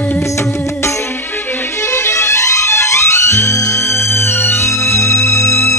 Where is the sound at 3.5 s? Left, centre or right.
Left.